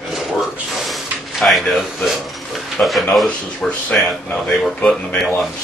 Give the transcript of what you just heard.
In the works, Kind of, but the notices were sent. Now, they were put in the mail on